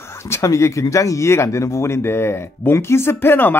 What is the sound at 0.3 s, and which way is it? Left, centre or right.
Speech, left.